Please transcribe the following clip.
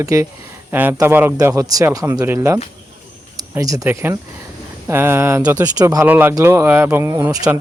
তাবারক দেওয়া হচ্ছে আলহামদুলিল্লাহ। এই যে দেখেন, যথেষ্ট ভালো লাগলো এবং অনুষ্ঠান।